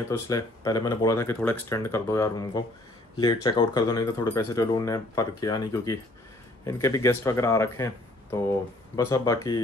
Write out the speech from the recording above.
तो इसलिए पहले मैंने बोला था कि थोड़ा एक्सटेंड कर दो यार रूम को, लेट चेकआउट कर दो, नहीं तो थोड़े पैसे चलो उन्होंने पर किया नहीं क्योंकि इनके भी गेस्ट वगैरह आ रखे हैं। तो बस अब बाकी।